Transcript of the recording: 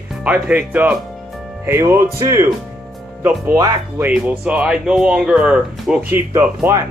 I picked up Halo 2, the black label, so I no longer will keep the platinum.